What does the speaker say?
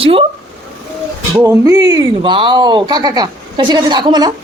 बोंबील, wow. का का का कशी खाते दाखव मला.